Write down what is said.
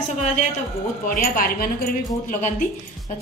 ଚାଷ କରାଯାଏ ତ ବହୁତ ବଢ଼ିଆ, ବାରିମାନଙ୍କରେ ବି ବହୁତ ଲଗାନ୍ତି।